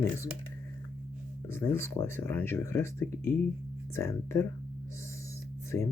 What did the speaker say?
Знизу склався оранжевий хрестик і центр з цим.